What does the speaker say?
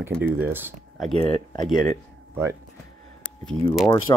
Can do this. I get it. I get it. But if you are